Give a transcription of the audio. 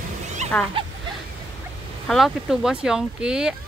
Nah, halo gitu Bos Yongki.